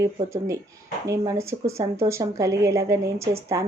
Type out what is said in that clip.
పోతుంది. నీ మనసుకు సంతోషం కలిగేలాగా నేను చేస్తాను.